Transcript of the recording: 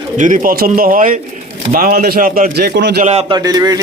যদি পছন্দ হয় বাংলাদেশের আপনার যে কোনো জেলায় আপনার ডেলিভারি।